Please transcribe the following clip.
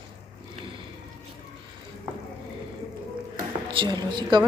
चलो जी, कवर।